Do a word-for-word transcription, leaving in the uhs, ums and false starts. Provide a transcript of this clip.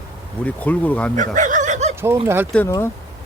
물이 골고루 갑니다. 처음에 할 때는.